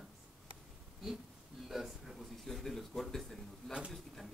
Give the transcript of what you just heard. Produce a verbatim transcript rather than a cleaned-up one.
Y la reposición de los golpes en los labios y también.